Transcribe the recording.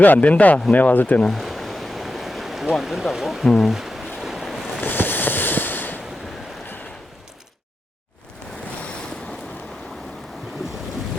이거 안 된다. 내가 봤을 때는. 뭐 안 된다고? 음.